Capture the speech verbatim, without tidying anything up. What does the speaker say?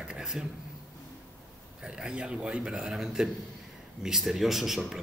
Creación. Hay algo ahí verdaderamente misterioso, sorprendente.